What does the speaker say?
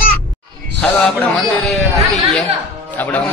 હાલો, આપણે મંદિરે પહોંચી ગયા આપણે.